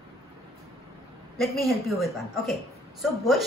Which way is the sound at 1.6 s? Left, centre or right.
Centre.